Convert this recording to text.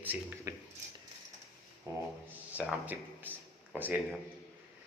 เซนเป็น โอ้30 กว่าเซนครับ